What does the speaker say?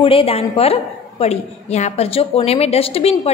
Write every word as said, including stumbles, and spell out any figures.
कूड़ेदान पर पड़ी। यहाँ पर जो कोने में डस्टबिन।